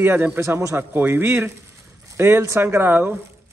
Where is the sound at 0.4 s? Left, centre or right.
Right.